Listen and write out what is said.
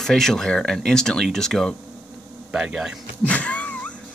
Facial hair, and instantly you just go, bad guy.